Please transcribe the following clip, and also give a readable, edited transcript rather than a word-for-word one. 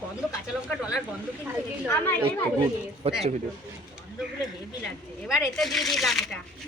গন্ধ, কাঁচা লঙ্কা ডলার গন্ধ কিন্তু। এই তো গুড হচ্ছে ভিডিও। গন্ধগুলো হেভি লাগছে। এবার এতে দিয়ে দিলাম এটা।